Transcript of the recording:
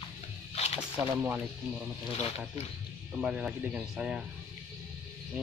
Assalamualaikum warahmatullahi wabarakatuh. Kembali lagi dengan saya.